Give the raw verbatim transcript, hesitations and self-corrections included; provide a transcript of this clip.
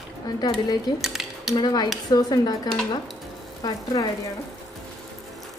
എന്നിട്ട് അതിലേക്ക് നമ്മുടെ വൈറ്റ് സോസ് ഉണ്ടാക്കാനുള്ള ബട്ടർ ആഡ് ചെയ്യണം.